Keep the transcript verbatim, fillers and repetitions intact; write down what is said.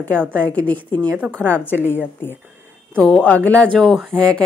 क्या होता है कि दिखती नहीं है तो ख़राब चली जाती है। तो अगला जो है।